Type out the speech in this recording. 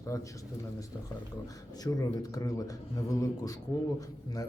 Та частина міста Харкова. Вчора відкрили невелику школу.